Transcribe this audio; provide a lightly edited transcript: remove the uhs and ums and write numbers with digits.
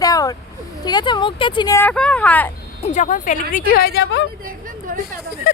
দেওর, ঠিক আছে? মুখটা চিনে রাখো, হ্যাঁ, যখন সেলিব্রিটি হয়ে যাব।